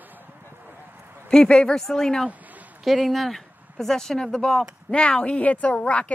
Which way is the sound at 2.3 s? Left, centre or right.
Right.